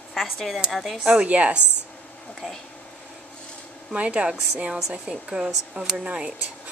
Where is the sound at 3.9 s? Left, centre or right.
Right.